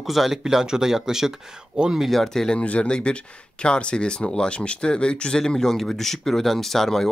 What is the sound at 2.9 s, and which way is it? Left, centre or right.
Speech, left.